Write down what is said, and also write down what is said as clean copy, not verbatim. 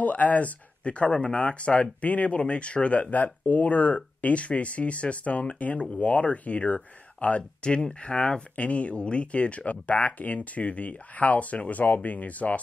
As the carbon monoxide, being able to make sure that that older HVAC system and water heater didn't have any leakage back into the house and it was all being exhausted.